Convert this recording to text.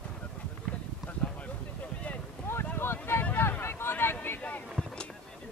Most koncentrálsz, még van egy kicsit!